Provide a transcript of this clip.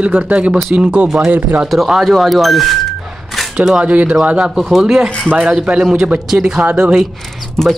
दिल करता है कि बस इनको बाहर फिराते रहो। आ जाओ आ जाओ आ जाओ, चलो आ जाओ। ये दरवाज़ा आपको खोल दिया है, बाहर आ जाओ। पहले मुझे बच्चे दिखा दो भाई।